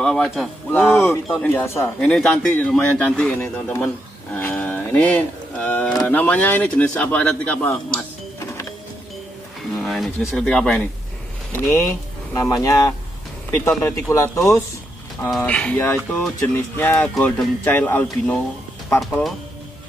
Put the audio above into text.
Apa aja? Ular piton biasa. Ini cantik, lumayan cantik ini teman-teman. Nah, ini namanya ini jenis apa, retik apa, Mas? Nah, ini jenis retik apa ini? Ini namanya Python reticulatus. Dia itu jenisnya Golden Child Albino Purple.